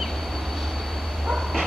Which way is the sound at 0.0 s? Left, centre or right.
Centre.